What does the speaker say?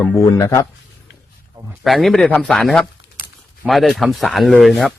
มบูรณ์นะครับ แปลงนี้ไม่ได้ทำสารนะครับ ไม่ได้ทำสารเลยนะครับ